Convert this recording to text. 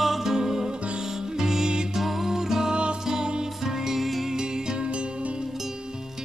Mi corazón frío.